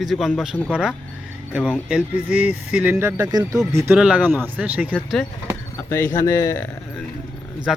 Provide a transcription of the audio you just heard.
Conversion করা এবং LPG সিলিন্ডারটা কিন্তু ভিতরে লাগানো আছে। সেই ক্ষেত্রে আপনার এখানে।